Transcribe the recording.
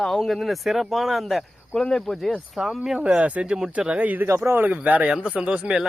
அவங்க வந்து சிறப்பான அந்த குழந்தை பூஜையை செம்மையா செஞ்சு முடிச்சிடுறாங்க. இதுக்கப்புறம் அவளுக்கு வேற எந்த சந்தோஷமே இல்லை.